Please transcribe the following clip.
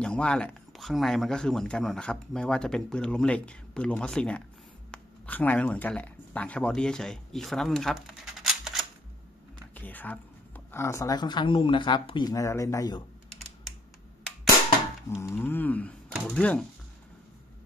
อย่างว่าแหละ ข้างในมันก็คือเหมือนกันหมดนะครับ ไม่ว่าจะเป็นปืนอารมณ์เหล็ก ปืนลมพลาสติกเนี่ย ข้างในมันเหมือนกันแหละ ต่างแค่ body เฉยๆอีกสักนัดนึงครับ โอเคครับ สไลด์ค่อนข้างนุ่มนะครับ ผู้หญิงน่าจะเล่นได้อยู่ เอาเรื่อง